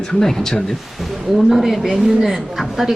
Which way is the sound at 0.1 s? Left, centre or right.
Centre.